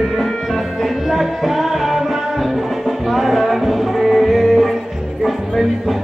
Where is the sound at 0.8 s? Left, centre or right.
Centre.